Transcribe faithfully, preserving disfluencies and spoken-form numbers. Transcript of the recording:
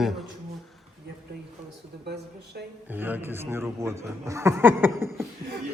Чому я приїхала сюди без грошей? Якісні роботи.